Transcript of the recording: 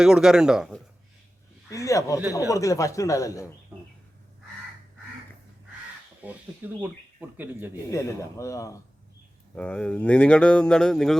കൊടുക്കാറുണ്ടോ? ഇല്ല, പുറത്തേക്ക് കൊടുക്കില്ല. ഫസ്റ്റ് ഉണ്ടായതല്ലേ. പുറത്തേക്ക് ഇത് കൊടുക്കലില്ല തീരെ. ഇല്ല ഇല്ല ഇല്ല. അത് ആ. നിങ്ങളുടെ എന്താണ് നിങ്ങൾ?